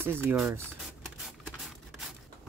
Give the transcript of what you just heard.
This is yours.